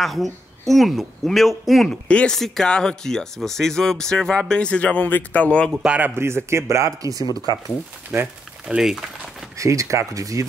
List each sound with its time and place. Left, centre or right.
0.0 s speech: centre
2.0 s speech: centre
2.3 s speech: centre
5.9 s speech: right
6.1 s speech: right
8.1 s speech: right
8.6 s speech: centre
9.6 s speech: right